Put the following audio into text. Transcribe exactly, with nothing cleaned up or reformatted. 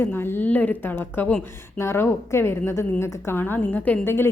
നല്ലൊരു തിളക്കവും നിറവും ഒക്കെ വരുന്നത് നിങ്ങൾക്ക് കാണാം. നിങ്ങൾക്ക് എന്തെങ്കിലും.